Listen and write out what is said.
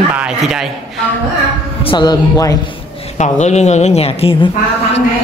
Bài thì đây. Sau lưng quay. Còn cái nhà kia nữa.